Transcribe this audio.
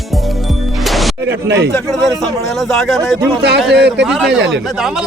घटना आहे. तुमच्याकडे जर सांभाळायला जागा नाही, दिवसा असं कधीच नाही झालेलं. आम्हाला.